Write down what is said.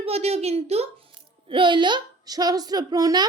প্রতিও কিন্তু রইল সহস্র প্রণাম।